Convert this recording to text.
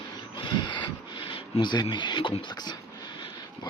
Музейний комплекс.